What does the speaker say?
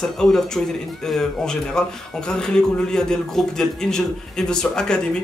اولا في trading en général. Donc غادي نخلي لكم le lien ديال ال groupe ديال Angel Investor Academy.